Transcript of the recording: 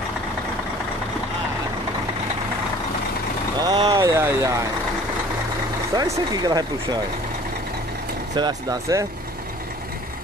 Ai, ai, ai. Só isso aqui que ela vai puxar aí. Será que dá certo?